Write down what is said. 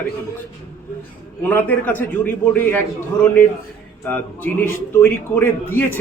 রেখে বলছি, ওনাদের কাছে জুরি বোর্ডে এক ধরনের জিনিস তৈরি করে দিয়েছে।